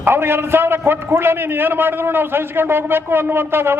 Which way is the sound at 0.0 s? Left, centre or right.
Right.